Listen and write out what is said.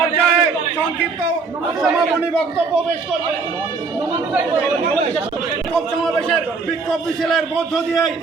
পর্যায়ে সংক্ষিপ্ত সমাপনী বক্তব্য পেশ করবে। বিক্ষোভ সমাবেশের বিক্ষোভ মিছিলের মধ্য দিয়েই।